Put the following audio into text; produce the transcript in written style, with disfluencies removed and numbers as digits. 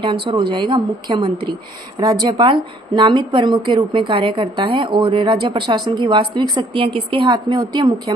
Answer हो जाएगा मुख्यमंत्री। राज्यपाल नामित प्रमुख के रूप में कार्य करता है और राज्य प्रशासन की वास्तविक शक्तियां किसके हाथ में होती है?